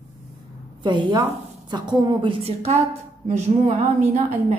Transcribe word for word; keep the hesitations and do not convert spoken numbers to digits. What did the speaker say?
فهي تقوم بالتقاط مجموعة من المعلومات.